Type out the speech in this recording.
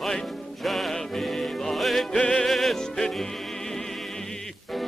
Shall be thy destiny.